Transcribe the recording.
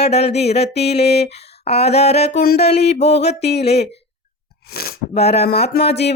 கடல் தீரத்திலே ஆதார குண்டலி போகத்திலே பரமாத்மா.